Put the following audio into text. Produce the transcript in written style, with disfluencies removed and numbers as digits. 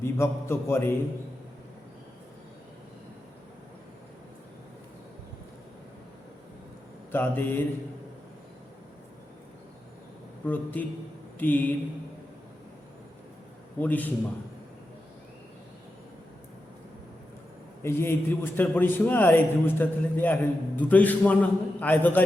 বিভক্ত করে তাদের প্রতিটির পরিসীমা। এই যে এই ত্রিভুজটার পরিসীমা আর এই ত্রিভুজটা, তাহলে দুটোই সমান হবে। আয়তকার।